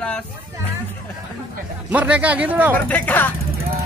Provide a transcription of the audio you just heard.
Merdeka gitu loh. Merdeka.